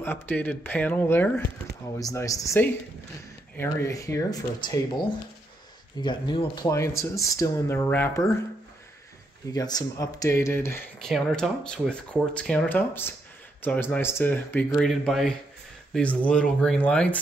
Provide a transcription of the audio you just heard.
Updated panel there, always nice to see. Area here for a table. You got new appliances still in their wrapper. You got some updated countertops with quartz countertops. It's always nice to be greeted by these little green lights.